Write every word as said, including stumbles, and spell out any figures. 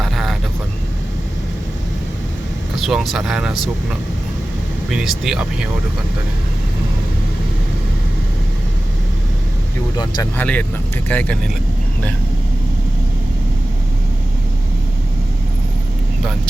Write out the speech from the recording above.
าธาทุกคน กระทรวงสาธารณสุขเนาะ Ministry of Health ทุกคนตัวนี้อืม อยู่ดอนจันทร์พาเลทเนาะใกล้ๆกันนี่แหละนะ ดอน